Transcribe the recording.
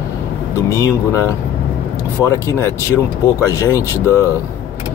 Domingo, né? Fora que, né, tira um pouco a gente da.